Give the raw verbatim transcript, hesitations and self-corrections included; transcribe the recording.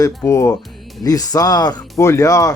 По лісах, полях.